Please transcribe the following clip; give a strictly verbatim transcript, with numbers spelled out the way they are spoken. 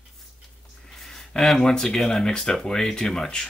And once again, I mixed up way too much.